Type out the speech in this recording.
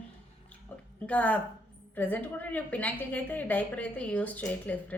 ఇంకా ప్రజెంట్ కూడా నేను పినాకిల్కి అయితే డైపర్ అయితే యూస్ చేయట్లేదు ఫ్రెండ్స్.